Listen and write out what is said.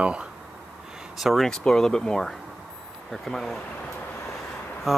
So we're gonna explore a little bit more. Here, come on along.